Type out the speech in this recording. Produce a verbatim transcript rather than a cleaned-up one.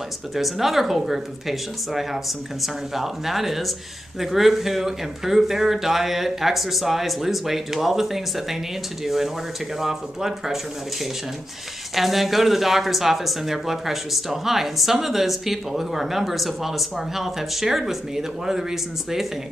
But there's another whole group of patients that I have some concern about, and that is the group who improve their diet, exercise, lose weight, do all the things that they need to do in order to get off of blood pressure medication, and then go to the doctor's office and their blood pressure is still high. And some of those people who are members of Wellness Forum Health have shared with me that one of the reasons they think